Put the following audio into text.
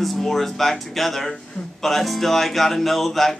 War is back together, but I gotta know that.